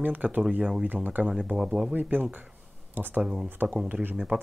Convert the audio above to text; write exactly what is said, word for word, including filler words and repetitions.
Момент, который я увидел на канале Бла-Бла Вейпинг. Оставил он в таком вот режиме.